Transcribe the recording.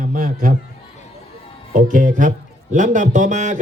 มากครับ โอเคครับลำดับต่อมา